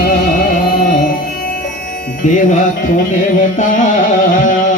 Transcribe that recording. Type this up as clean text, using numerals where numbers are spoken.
देवा तो देवता।